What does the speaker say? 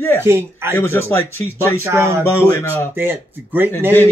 King Iko. It was just like Chief Jay Strongbow and they had great names.